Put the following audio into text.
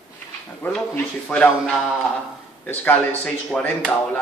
¿De acuerdo? Como si fuera una Scale 640 o la